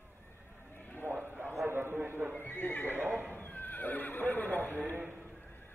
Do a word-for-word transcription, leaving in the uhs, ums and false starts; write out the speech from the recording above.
La robe un peu étonnante, elle est très mélangée.